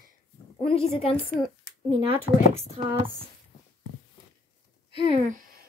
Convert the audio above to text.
Ohne diese ganzen Minato-Extras.